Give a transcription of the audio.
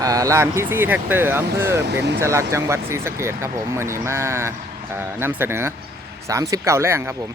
ร้านพีซีแท็กเตอร์อำเภอเบญจลักษ์จังหวัดศรีสะเกษครับผมมื้อนี้มานำเสนอ 39 แรงครับผม